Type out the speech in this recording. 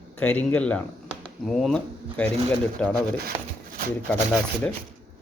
കരിങ്കല്ലാണ്. 3 കരിങ്കല്ലിട്ടാണ് അവർ ഈ ഒരു കടലാസിൽ.